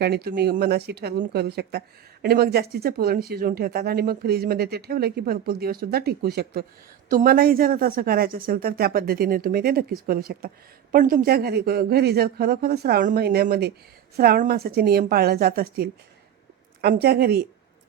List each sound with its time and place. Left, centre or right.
0.0 s speech: right